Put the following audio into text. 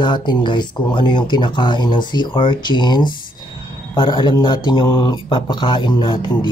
Natin guys kung ano yung kinakain ng sea urchins para alam natin yung ipapakain natin dito.